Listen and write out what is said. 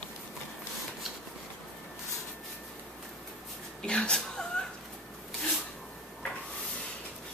You gotta.